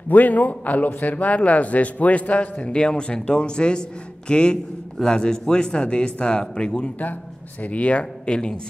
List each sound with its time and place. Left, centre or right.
0.1 s a man's voice: left
2.7 s a man's voice: left
7.6 s a man's voice: left
8.3 s a man's voice: left